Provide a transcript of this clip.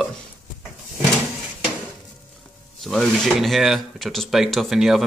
Some aubergine here, which I've just baked off in the oven.